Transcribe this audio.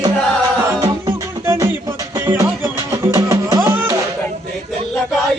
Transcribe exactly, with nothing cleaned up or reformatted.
నమ్ముకుంటే నీ బతుకే ఆగమవునురా. అంటే తెల్ల.